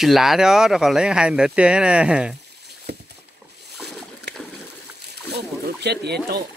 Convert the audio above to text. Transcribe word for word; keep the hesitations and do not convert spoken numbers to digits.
Chỉ lá theo rồi còn lấy hai nửa tiền này. Ô, nó chết tiền đâu.